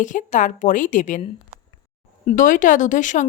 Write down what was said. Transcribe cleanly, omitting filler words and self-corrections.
রেখে তারপরেই দেবেন। দইটা দুধের সঙ্গে।